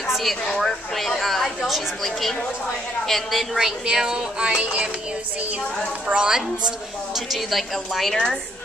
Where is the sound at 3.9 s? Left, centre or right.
Centre.